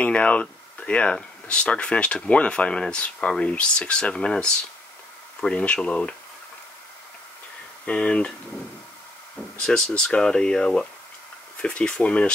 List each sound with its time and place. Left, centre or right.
0.0 s speech: centre
7.8 s speech: centre
9.6 s speech: centre